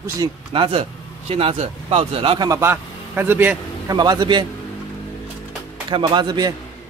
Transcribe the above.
不行，拿着，先拿着，抱着，然后看爸爸，看这边，看爸爸这边，看爸爸这边。